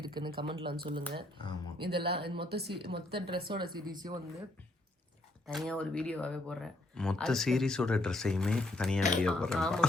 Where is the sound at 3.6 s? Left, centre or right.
Right.